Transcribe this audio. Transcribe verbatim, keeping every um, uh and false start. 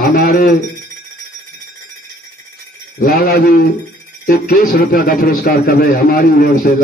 हमारे लाला जी इक्कीस रुपया का पुरस्कार कर रहे हमारी ओर से।